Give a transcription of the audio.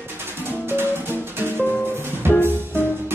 (no speech)